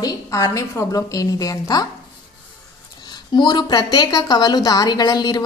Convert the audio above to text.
ಆರನೇ ಪ್ರಾಬ್ಲಮ್ ಏನಿದೆ ಅಂತ, ಮೂರು ಪ್ರತ್ಯೇಕ ಕವಲು ದಾರಿಗಳಲ್ಲಿರುವ.